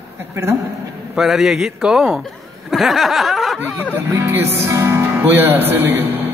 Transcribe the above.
¿Perdón? Para Dieguito, ¿cómo? Dieguito Enríquez, voy a hacerle.